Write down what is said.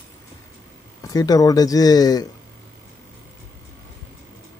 Heater voltage.